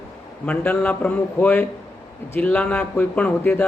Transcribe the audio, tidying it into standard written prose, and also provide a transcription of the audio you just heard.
મંડળના પ્રમુખ હોય, જિલ્લાના કોઈપણ હોદ્દેદાર.